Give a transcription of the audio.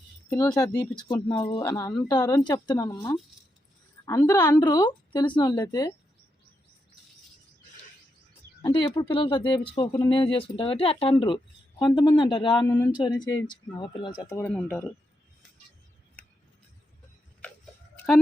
పిల్లల చేత తీపించుకుంటున్నావు అని అంటారు అని చెప్తున్నానమ్మా. అందరూ అనరు, తెలిసిన వాళ్ళు అయితే. అంటే ఎప్పుడు పిల్లలతో చేయించుకోకుండా నేను చేసుకుంటా కాబట్టి అట్ట అనరు. కొంతమంది అంటారు, నువ్వు నుంచొని చేయించుకున్నావా పిల్లల చేత కూడా అని అంటారు. కానీ.